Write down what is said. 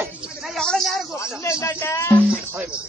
நான் எவ்வளவு நேரம் கூப்பிட்டேன்?